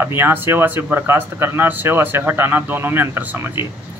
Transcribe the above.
अब यहाँ सेवा से बर्खास्त करना और सेवा से हटाना दोनों में अंतर समझिए।